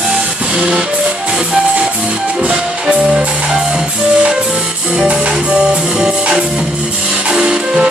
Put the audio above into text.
(no speech)